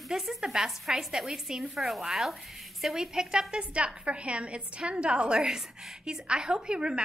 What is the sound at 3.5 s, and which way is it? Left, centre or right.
A woman's voice, right.